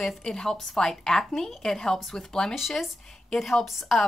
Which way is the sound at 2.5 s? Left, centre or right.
Centre.